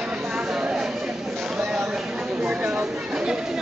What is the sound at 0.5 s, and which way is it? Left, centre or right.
Chatter, centre.